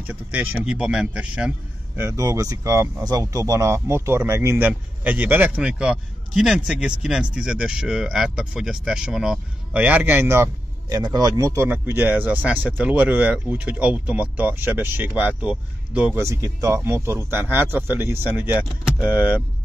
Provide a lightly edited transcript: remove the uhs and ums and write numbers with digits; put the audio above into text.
Látjátok, teljesen hibamentesen dolgozik az autóban a motor, meg minden egyéb elektronika. 9,9-es átlagfogyasztása van a járgánynak, ennek a nagy motornak, ugye ez a 170 lóerővel, úgyhogy automata sebességváltó dolgozik itt a motor után hátrafelé, hiszen ugye.